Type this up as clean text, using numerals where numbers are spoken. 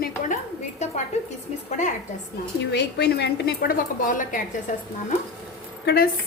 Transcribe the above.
కూడా వీటితో పాటు కిస్మిస్ కూడా యాడ్ చేస్తున్నాను. ఇవి వేగిపోయిన వెంటనే కూడా ఒక బౌల్లోకి యాడ్ చేసేస్తున్నాను. ఇక్కడ.